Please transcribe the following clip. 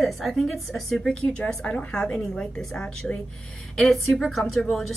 I think it's a super cute dress. I don't have any like this actually, and it's super comfortable. Just